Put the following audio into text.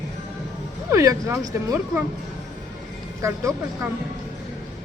Ну, як завжди, морква, картопелька.